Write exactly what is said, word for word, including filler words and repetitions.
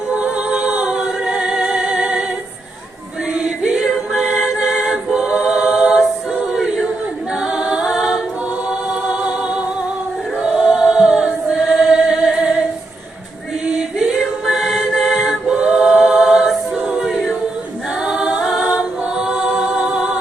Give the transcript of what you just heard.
Морець, вивів мене босою на морозець, вивів мене босою на.